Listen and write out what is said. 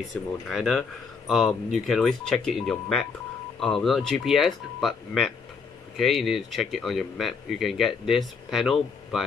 Simonina. You can always check it in your map. Not GPS, but map. Okay, you need to check it on your map. You can get this panel by